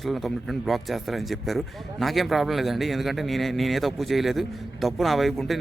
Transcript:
కమ్యూనిటీని black చేస్తారని చెప్పారు. నాకేం ప్రాబ్లం లేదండి, ఎందుకంటే నేనే తప్పు చేయలేదు. తప్పు నా వైపు ఉంటే.